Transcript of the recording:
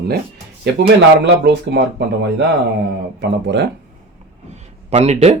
எப்பவுமே நார்மலாக ப்ளவுஸ்க்கு மார்க் பண்ணுற மாதிரி தான் பண்ண போகிறேன். பண்ணிவிட்டு.